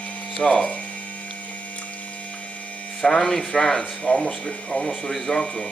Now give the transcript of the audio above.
So, Sammy France, almost horizontal.